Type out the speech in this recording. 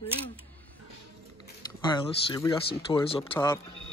All right, let's see. We got some toys up top.